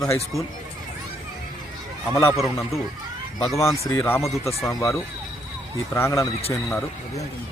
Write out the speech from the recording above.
High school Amalapuram నందు భగవాన్ శ్రీ రామదూత స్వామి వారు ఈ ప్రాంగణాన్ని విచ్చేయనున్నారు.